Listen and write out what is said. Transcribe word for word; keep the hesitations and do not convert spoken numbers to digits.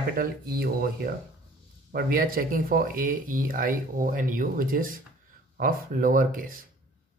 Capital E over here, but we are checking for A, E, I, O and U, which is of lowercase.